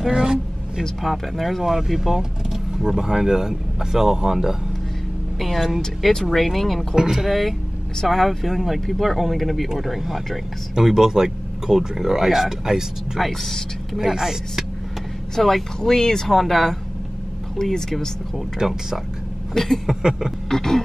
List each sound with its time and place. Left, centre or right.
0.1 s speech: right
1.0 s speech: centre
1.6 s speech: centre
6.3 s speech: centre
7.1 s speech: centre
10.7 s speech: centre
13.2 s speech: centre
13.9 s speech: centre
15.3 s speech: centre
16.3 s speech: centre
18.6 s speech: right
19.5 s speech: centre
20.0 s speech: right
20.4 s speech: centre